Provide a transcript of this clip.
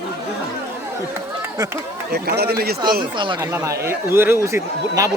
কাদা দিলে গেছ তো। না না, এই ওদের উচিত না।